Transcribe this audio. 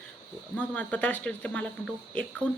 मग तुम्हाला पत्रा स्टीलचा मालक म्हणतो 51.